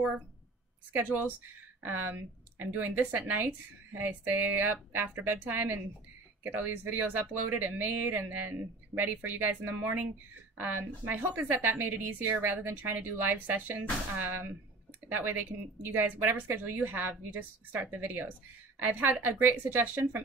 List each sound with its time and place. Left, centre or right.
0.9 s speech: right